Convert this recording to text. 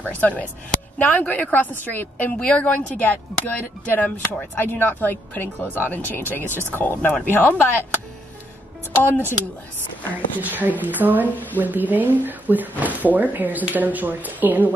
So anyways, now I'm going across the street and we are going to get good denim shorts. I do not feel like putting clothes on and changing. It's just cold and I want to be home, but it's on the to-do list. All right, just tried these on. We're leaving with 4 pairs of denim shorts and